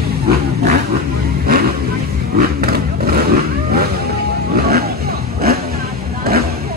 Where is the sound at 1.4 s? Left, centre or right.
Right.